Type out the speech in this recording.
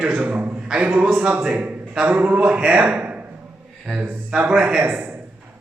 জন্য আগে বলবো সাবজেক্ট, তারপরে বলবো have, has, তারপরে হ্যাজ।